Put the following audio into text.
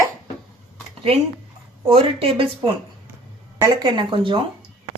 1 table spoon விளக்கெண்ணெய் கொஞ்சம்.